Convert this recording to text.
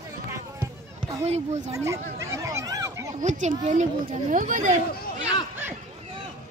ꯑꯩꯈꯣꯏꯗꯤ ꯕꯣꯜ ꯁꯥꯟꯅꯩ꯫ ꯑꯩꯈꯣꯏ ꯆꯦꯝꯄꯤꯌꯟꯅꯤ ꯕꯣꯜ ꯁꯥꯟꯅꯕꯗ꯫